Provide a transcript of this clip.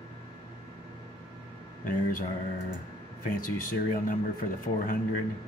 There's our fancy serial number for the 400.